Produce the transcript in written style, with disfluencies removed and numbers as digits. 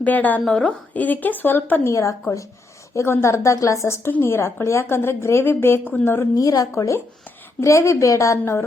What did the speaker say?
ಬೇಡ ಅನ್ನೋರು ಇದಕ್ಕೆ ಸ್ವಲ್ಪ ನೀರು ಹಾಕ್ಕೊಳ್ಳಿ. ಈಗ ಒಂದು ಅರ್ಧ ಗ್ಲಾಸಷ್ಟು ನೀರು ಹಾಕ್ಕೊಳ್ಳಿ. ಯಾಕಂದರೆ ಗ್ರೇವಿ ಬೇಕು ಅನ್ನೋರು ನೀರು ಹಾಕ್ಕೊಳ್ಳಿ, ಗ್ರೇವಿ ಬೇಡ ಅನ್ನೋರು.